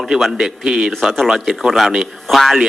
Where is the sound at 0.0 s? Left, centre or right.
Centre.